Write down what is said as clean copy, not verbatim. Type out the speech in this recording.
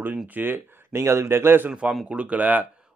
முடிஞ்சிச்சு, நீங்கள் அதுக்கு டெக்ளரேஷன் ஃபார்ம் கொடுக்கல.